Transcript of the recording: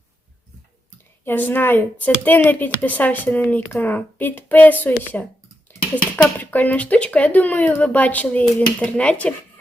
Я знаю, це ти не підписався на мій канал. Підписуйся. Ось така прикольна штучка. Я думаю, ви бачили її в інтернеті.